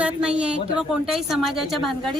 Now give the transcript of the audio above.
जात नाहीये किंवा कोणत्याही समाजाच्या भानगडीत.